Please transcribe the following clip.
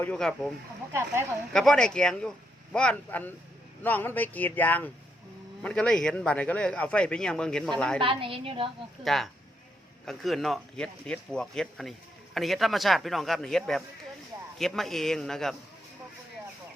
อยู่ครับผม ขอยบ่กล้าไปขอย ก็พอได้แกงอยู่บ่อันน้องมันไปกรีดยาง มันก็เลยเห็นบัดนี้ก็เลยเอาไฟไปเยี่ยงเมืองเห็นบักหลาย บ้านน่ะเห็นอยู่ดอกกลางคืน จ้ากลางคืนเนาะเห็ดปวกเห็ดอันนี้เห็ดธรรมชาติพี่น้องครับนี่เห็ดแบบเก็บมาเองนะครับ